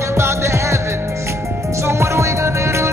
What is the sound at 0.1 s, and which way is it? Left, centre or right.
Music, right.